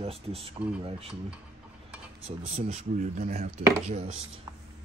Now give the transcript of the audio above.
Adjust this screw actually. So the center screw you're gonna have to adjust.